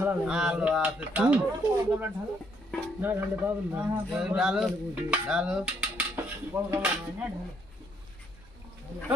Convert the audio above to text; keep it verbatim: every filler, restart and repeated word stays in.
আলো আছে তাও। না ঢাললে পাবেন না। ঢালো ঢালো।